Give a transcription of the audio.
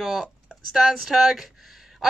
Got stands tag.